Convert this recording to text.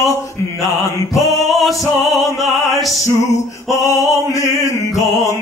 난 벗어날 수 없는 건.